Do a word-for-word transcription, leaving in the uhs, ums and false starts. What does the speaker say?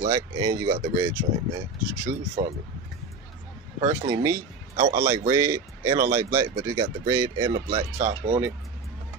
Black and you got the red joint, man. Just choose from it. Personally, me, I, I like red and I like black, but they got the red and the black top on it.